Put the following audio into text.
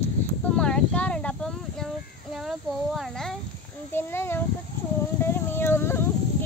ഇപ്പം മഴക്കാറുണ്ട്. അപ്പം ഞങ്ങൾ പോവാണ്. പിന്നെ ഞങ്ങൾക്ക് ചൂണ്ടൽ മീനൊന്നും.